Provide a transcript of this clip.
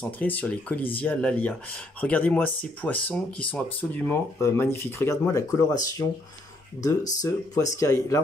Centré sur les Colisia lalia. Regardez-moi ces poissons qui sont absolument magnifiques. Regarde-moi la coloration de ce poiscaille. Là,